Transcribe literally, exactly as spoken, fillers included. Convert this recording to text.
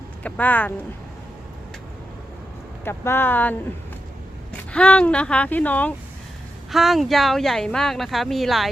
กลับบ้าน กลับบ้าน ห้างนะคะ พี่น้อง ห้างยาวใหญ่มากนะคะ มีหลาย